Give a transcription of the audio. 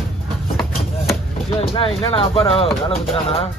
என்னண்ணா அப்பாரோ வேலை குத்துறானா?